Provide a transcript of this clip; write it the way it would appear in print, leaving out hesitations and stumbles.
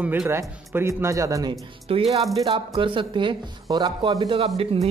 मिल रहा है, पर इतना ज़्यादा नहीं। तो ये अपडेट आप कर सकते हैं और आपको अभी तक अपडेट नहीं।